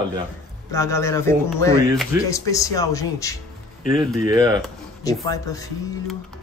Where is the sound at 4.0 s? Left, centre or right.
Centre.